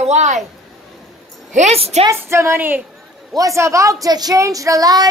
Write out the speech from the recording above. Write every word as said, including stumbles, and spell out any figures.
Why? His testimony was about to change the lives.